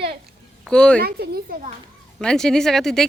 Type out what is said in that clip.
কই? মানুষের নিচে গা। মানুষের নিচে গা, তুই দেখ।